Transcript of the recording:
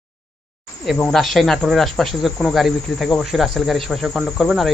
এবং রাজশাহী নাটোরের আশপাশে যে কোনো গাড়ি বিক্রি থাকে অবশ্যই রাসেল গাড়ি সেবার সঙ্গে কন্ট্যাক্ট করবেন। আর।